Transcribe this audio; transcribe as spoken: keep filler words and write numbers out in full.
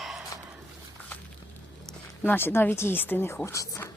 Наче навіть їсти не хочеться.